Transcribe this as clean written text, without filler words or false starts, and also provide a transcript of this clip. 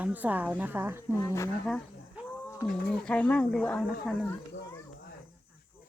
ามสาวนะคะนี่เห็นไหมคะ นี่มีใครมั่งดูเอานะคะนี่